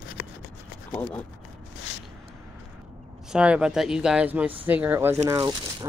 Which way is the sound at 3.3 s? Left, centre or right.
Centre.